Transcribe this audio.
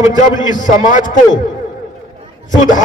जब इस समाज को सुधार।